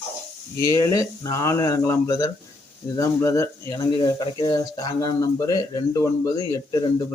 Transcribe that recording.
7 4 இறங்கலாம் பிரதர். இதுதான் பிரதர் எனக்கு கிடைக்கிற ஸ்ட்ராங்கான நம்பரு 2982.